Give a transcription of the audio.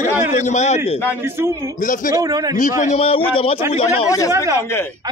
Niko nyuma yake. Kisumu. Mr. Speaker, Wewe unaona ni mbaya. niko nyuma ya huyu jamaa, acha huyu jamaa aongee. Ngoja Spika aongee.